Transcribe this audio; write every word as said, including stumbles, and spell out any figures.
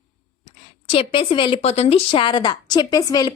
చెప్పేసి వెళ్ళిపోతుంది శారద. చెప్పేసి వెళ్ళి.